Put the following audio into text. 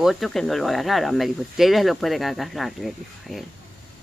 Otro que no lo agarrara, me dijo, ustedes lo pueden agarrar, le dijo a él.